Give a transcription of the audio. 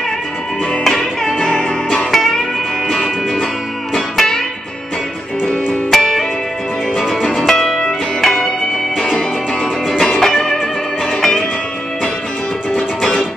(no speech)